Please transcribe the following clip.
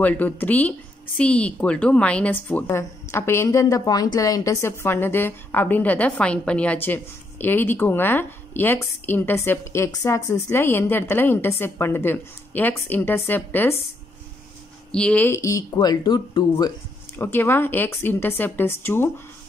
To 3, c equal to -4. அப்போ எந்தெந்த பாயிண்ட்லலாம் intercept பண்ணுது அப்படின்றத ஃபைண்ட் பண்ணியாச்சு. எழுதிக்கோங்க. X intercept, X ஆக்சிஸில் எந்த இடத்துல இன்டர்செப்ட் பண்ணுது? X intercept is a equal to 2. ஓகேவா? X intercept is 2.